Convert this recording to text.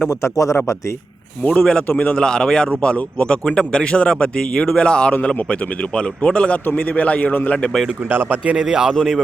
తక్కువ ధర పత్తి 3,966 రూపాయలు. ఒక క్వింటం గరిష్ట ధర పత్తి 7,639 రూపాయలు. టోటల్గా 9,777 క్వింటాల పత్తి అనేది ఆదోని.